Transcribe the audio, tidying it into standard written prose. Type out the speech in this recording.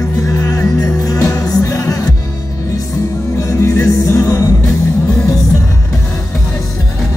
Em sua direção, vou gostar da paixão.